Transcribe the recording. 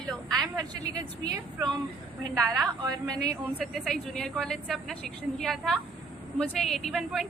Hello, I am Harshali Gajbhiye from Bhandara और मैंने ओम सत्य Sai junior college से अपना शिक्षण लिया था। मुझे 81.